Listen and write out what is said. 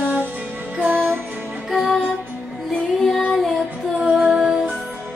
Кап, кап, кап, лия лектоз.